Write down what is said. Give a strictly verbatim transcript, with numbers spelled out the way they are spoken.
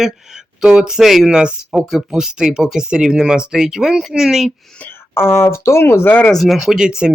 То цей у нас поки пустий, поки сирів нема, стоїть вимкнений. А в тому зараз знаходяться.